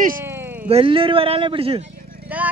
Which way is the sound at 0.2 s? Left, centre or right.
Centre.